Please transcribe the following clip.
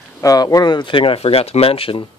One other thing I forgot to mention.